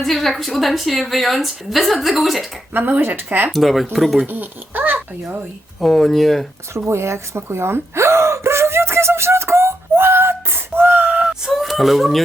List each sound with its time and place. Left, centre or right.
0.0 s a woman's voice: centre
2.7 s speech: right
3.5 s a woman's voice: centre
4.3 s a child's voice: right
5.8 s a woman's voice: centre
6.7 s gasp: right
9.9 s a sound: right
11.5 s speech: centre